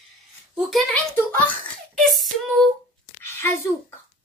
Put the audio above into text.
وكان عنده أخ اسمه حزوكا.